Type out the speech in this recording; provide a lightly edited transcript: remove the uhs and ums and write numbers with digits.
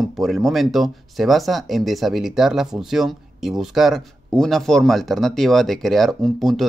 Por el momento se basa en deshabilitar la función y buscar una forma alternativa de crear un punto.